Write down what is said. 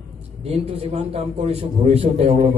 দিনটো যিমান কাম কৰিছোঁ, ঘূৰিছোঁ তেওঁৰ লগত।